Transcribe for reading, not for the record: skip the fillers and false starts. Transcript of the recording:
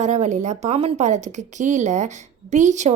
வர வழியில் பாம்பன் பாலத்துக்கு கீழே பீச்சோட.